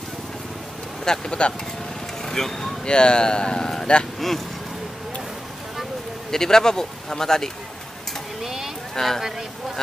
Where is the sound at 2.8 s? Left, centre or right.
Left.